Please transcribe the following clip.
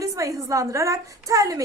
Metabolizmayı hızlandırarak terleme.